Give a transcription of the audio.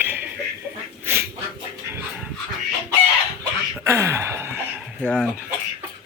Yan.